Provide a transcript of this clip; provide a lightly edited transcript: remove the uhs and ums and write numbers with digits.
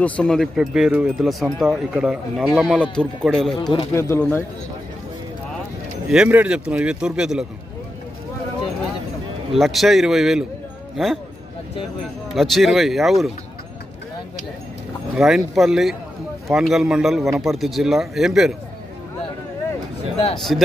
చూస్తున్నది పెబ్బేరు ఎద్దుల సంత. ఇక్కడ నల్లమల తూర్పు కొడేల తూర్పు ఎద్దులు ఉన్నాయి. ఏం రేటు చెప్తున్నావు ఇవి తూర్పు ఎద్దులకు? 1,20,000. 1,20,000. యా ఊరు? రాయన్పల్లి, పాన్గల్ మండల్, వనపర్తి జిల్లా. ఏం పేరు? సిద్ధ.